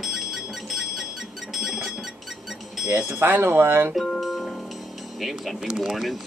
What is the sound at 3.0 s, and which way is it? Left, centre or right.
Speech, right.